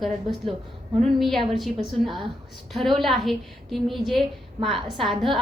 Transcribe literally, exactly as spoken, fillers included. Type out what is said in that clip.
करत बसलो. म्हणून मी यावर्षीपासून ठरवलं आहे की मी जे मा साधं.